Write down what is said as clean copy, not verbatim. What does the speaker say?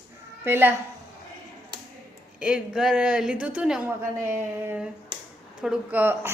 પહેલાં એક ઘર લીધું હતું ને, ઉहाँ કને થોડુંક.